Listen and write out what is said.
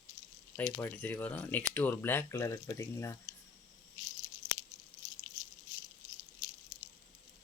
543 வரும். நெக்ஸ்ட்டு ஒரு black colour இருக்குது பார்த்தீங்களா?